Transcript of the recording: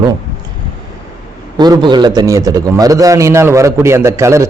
உறுப்புகளில் தண்ணியை தடுக்கும். மருதாணியினால் வரக்கூடிய அந்த கலர்.